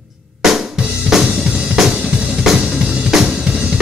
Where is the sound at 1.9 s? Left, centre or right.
Right.